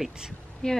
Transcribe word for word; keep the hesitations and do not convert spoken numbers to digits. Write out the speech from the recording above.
Yeah.